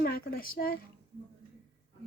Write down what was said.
Arkadaşlar.